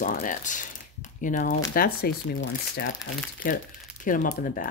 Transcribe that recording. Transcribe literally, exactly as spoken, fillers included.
On it. You know, that saves me one step, having to kit, kit them up in the back.